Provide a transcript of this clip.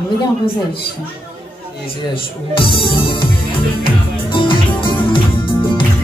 Vediamo cosa esce. Sì, si esce.